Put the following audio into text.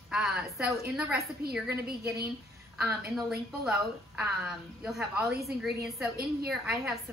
So in the recipe you're gonna be getting in the link below, you'll have all these ingredients. So in here I have some